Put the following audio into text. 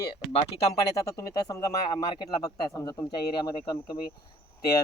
बाकी कंपन्याचा आता तुम्ही तर समजा मार्केटला बघताय, समजा तुमच्या एरियामध्ये कमी कमी ते.